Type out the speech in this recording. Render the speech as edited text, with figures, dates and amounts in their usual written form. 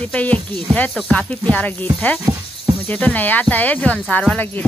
पे ये गीत है तो काफ़ी प्यारा गीत है, मुझे तो नहीं आता है जो अंसार वाला गीत।